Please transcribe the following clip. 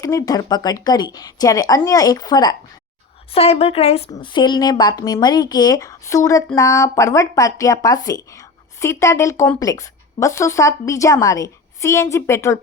એકની ધરપકડ કરી, જ્યારે અન્ય એક ફરાર. સાયબર ક્રાઇમ સેલને બાતમી મળી કે સુરતના પરવડ પાટિયા પાસે સિટાડેલ કોમ્પ્લેક્સ 207 બીજા માળે સીએનજી પેટ્રોલ.